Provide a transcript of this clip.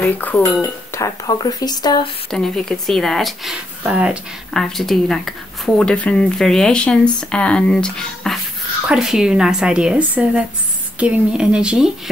Very cool typography stuff. Don't know if you could see that, but I have to do like 4 different variations and I have quite a few nice ideas, so that's giving me energy.